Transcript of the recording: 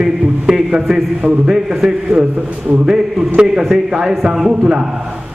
तुटते कसे, हृदय कसे, हृदय तुटते कसे काय सांगू तुला.